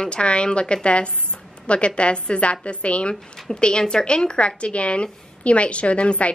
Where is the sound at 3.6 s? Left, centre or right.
Left.